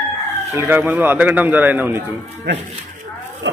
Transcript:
मतलब आधा घंटा में जरा ना होनी चाहिए।